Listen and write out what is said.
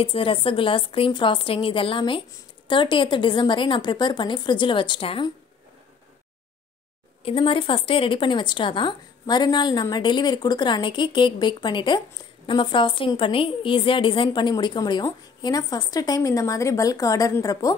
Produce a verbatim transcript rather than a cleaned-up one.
ரசகுல்லாஸ், cream frosting இதெல்லாமே thirtieth டிசம்பரே நான் prepare பண்ணி ஃப்ரிட்ஜில் வச்சுட்டேன். இந்த மாதிரி ஃபஸ்ட்டே ரெடி பண்ணி வச்சுட்டா தான் மறுநாள் நம்ம டெலிவரி கொடுக்குற அன்னைக்கு கேக் பேக் பண்ணிவிட்டு நம்ம ஃப்ராஸ்டிங் பண்ணி ஈஸியாக டிசைன் பண்ணி முடிக்க முடியும். ஏன்னா ஃபஸ்ட்டு டைம் இந்த மாதிரி பல்க் ஆர்டர்ன்றப்போ.